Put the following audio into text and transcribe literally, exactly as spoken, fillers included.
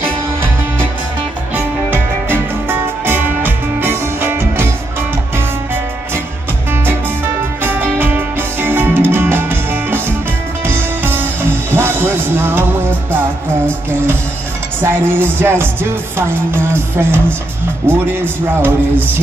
Backwards now, we're back again. Sight is just to find our friends. Wood is road is.